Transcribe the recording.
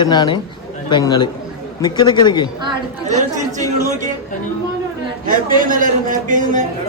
ആണ് പെങ്ങള്. നിക്ക് നിക്ക് നിക്ക്. ഹാപ്പി.